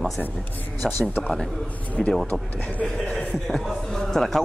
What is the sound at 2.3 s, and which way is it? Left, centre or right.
Speech, left.